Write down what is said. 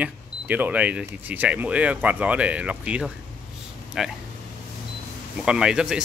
Chế độ này thì chỉ chạy mỗi quạt gió để lọc khí thôi. Đấy. Một con máy rất dễ.